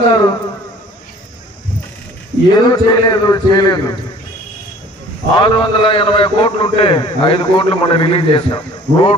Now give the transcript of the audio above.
ఏదో చేయలేదు. 680 కోట్లు ఉంటే 5 కోట్లు మనం రిలీజ్ చేసాం. రోడ్.